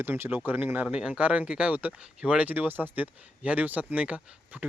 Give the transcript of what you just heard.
तुमची लवकर निघणार नाही. आणि कारण की काय होतं, हिवाळ्याचे दिवस असतात, ह्या दिवसात नाही का फुटवे.